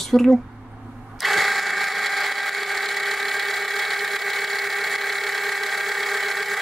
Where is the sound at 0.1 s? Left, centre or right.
Centre.